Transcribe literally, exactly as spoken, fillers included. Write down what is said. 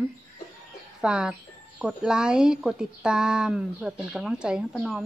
ฝากกดไลค์ กดติดตาม เพื่อเป็นกำลังใจให้ป้านอม